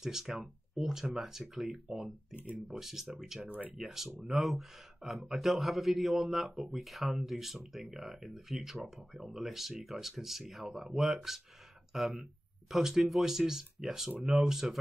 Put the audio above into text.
discount automatically on the invoices that we generate, yes or no. I don't have a video on that, but we can do something in the future. I'll pop it on the list so you guys can see how that works. Post invoices, yes or no. So